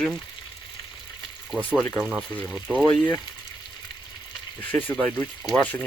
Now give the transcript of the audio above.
Квасолька у нас вже готова є. І ще сюди йдуть квашені.